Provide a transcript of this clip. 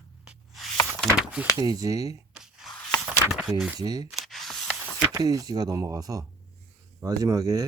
1페이지, 2페이지, 3페이지가 넘어가서 마지막에.